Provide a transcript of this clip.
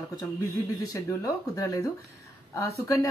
కొంచెం busy busy షెడ్యూల్లో కుదరలేదు. సుకన్య.